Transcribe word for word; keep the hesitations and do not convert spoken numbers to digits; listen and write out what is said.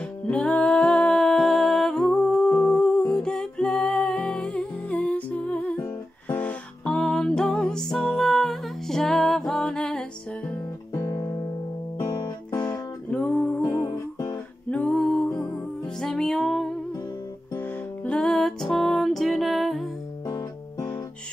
Ne vous déplaise en dansant la javanaise. Nous nous aimions le temps d'une.